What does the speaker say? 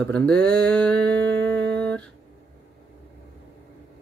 Prender.